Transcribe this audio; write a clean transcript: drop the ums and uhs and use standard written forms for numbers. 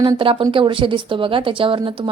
नंतर आपण केवढेसे दिसतो बघा, त्याच्यावरनं तुम्हाला.